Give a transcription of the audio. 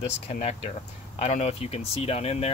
This connector. I don't know if you can see down in there.